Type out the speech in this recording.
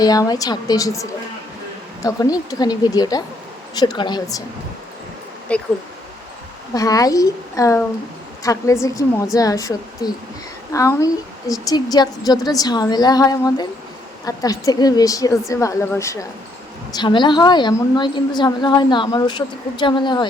আমায় ছাড়তে এসেছিলো, তখনই একটুখানি ভিডিওটা শ্যুট করা হয়েছে। দেখুন ভাই থাকলে যে কি মজা সত্যি। আমি ঠিক যতটা ঝামেলা হয় আমাদের, আর তার থেকে বেশি হচ্ছে ভালোবাসা। ঝামেলা হয় এমন নয় কিন্তু ঝামেলা হয় না, আমার ওর সাথে খুব ঝামেলা হয়।